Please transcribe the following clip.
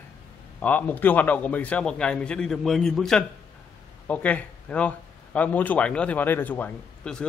Đó, mục tiêu hoạt động của mình sẽ một ngày mình sẽ đi được 10.000 bước chân. Ok, thế thôi. Đó, muốn chụp ảnh nữa thì vào đây là chụp ảnh tự sướng.